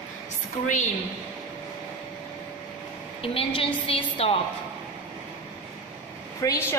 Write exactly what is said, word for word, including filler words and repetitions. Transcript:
Screen, emergency stop, pressure.